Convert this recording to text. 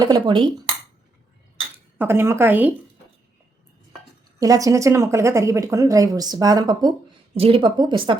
యాలకుల పొడి, ఒక నిమ్మకాయ, ఇలా చిన్న చిన్న ముక్కలుగా తరిగి పెట్టుకున్న డ్రై ఫ్రూట్స్, బాదం పప్పు, జీడిపప్పు, పిస్తా.